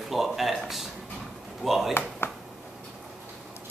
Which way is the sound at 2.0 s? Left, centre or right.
Left.